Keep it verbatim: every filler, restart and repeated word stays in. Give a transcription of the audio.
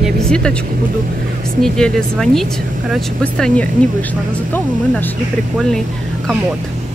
Визиточку, буду с недели звонить. Короче, быстро не, не вышло, но зато мы нашли прикольный комод.